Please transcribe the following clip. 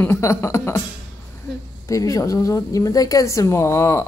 Baby 熊说：“你们在干什么？”